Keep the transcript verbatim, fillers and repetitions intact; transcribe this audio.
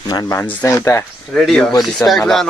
भान्जु चाहिँ उता रेडी हो। पोजिसनमा। ल।